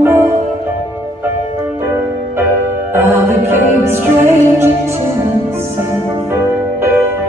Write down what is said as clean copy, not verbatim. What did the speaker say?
I became a stranger to myself.